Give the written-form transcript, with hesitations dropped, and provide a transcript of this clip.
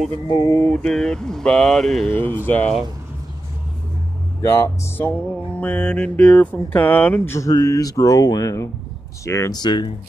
Them old dead bodies out. Got so many different kind of trees growing. Sensi.